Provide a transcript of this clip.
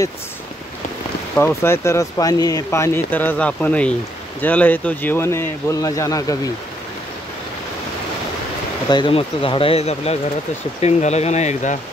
पाऊस आहे तरच पाणी आहे, पाणी तरच आपण आहे. जल है तो जीवन है, भूल ना जाना कभी. आता इथं मस्त झाडं आहेत. आपल्या घराचं शिफ्टिंग झालं का नाही एकदा.